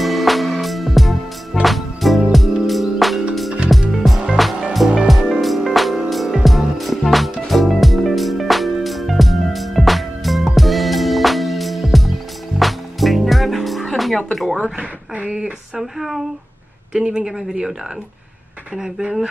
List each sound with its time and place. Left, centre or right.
0.0 s music: centre
14.6 s a sound: right
15.8 s speech: centre
16.9 s speech: centre
18.8 s speech: centre